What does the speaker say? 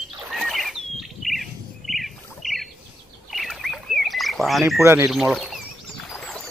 ପାଣି ପୁରା ନିର୍ମଳ।